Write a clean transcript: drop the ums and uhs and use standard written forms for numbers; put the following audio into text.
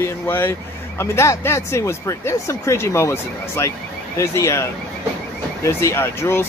Way. I mean, that scene was pretty. There's some cringy moments in this. Like, there's the Drool.